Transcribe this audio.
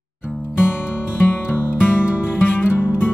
(no speech)